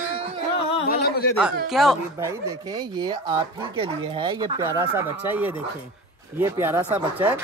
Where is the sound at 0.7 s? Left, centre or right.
Left.